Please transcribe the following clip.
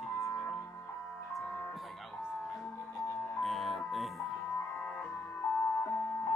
And